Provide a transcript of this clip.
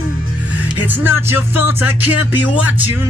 It's not your fault I can't be what you